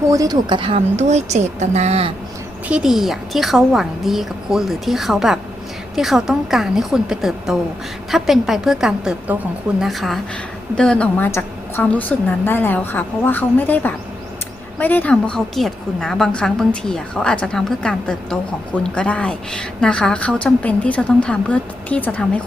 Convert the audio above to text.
ผู้ที่ถูกกระทำด้วยเจตนาที่ดีอะที่เขาหวังดีกับคุณหรือที่เขาแบบที่เขาต้องการให้คุณไปเติบโต ถ้าเป็นไปเพื่อการเติบโตของคุณนะคะ เดินออกมาจากความรู้สึกนั้นได้แล้วค่ะ เพราะว่าเขาไม่ได้แบบ ไม่ได้ทำเพราะเขาเกลียดคุณนะ บางครั้งบางทีอะเขาอาจจะทำเพื่อการเติบโตของคุณก็ได้นะคะ เขาจำเป็นที่จะต้องทำเพื่อที่จะทำให้